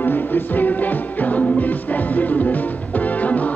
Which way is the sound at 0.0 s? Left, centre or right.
Left.